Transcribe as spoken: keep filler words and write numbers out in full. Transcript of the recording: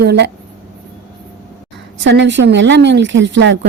சொன்ன விஷயம் எல்லாமே உங்களுக்கு ஹெல்ப்ஃபுல்லாக இருக்கும்.